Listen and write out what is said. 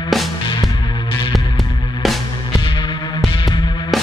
(no speech)